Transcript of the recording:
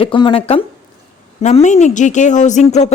வணக்கம். நம்ம இன்னைக்கு ஜிகே ஹவுசிங்.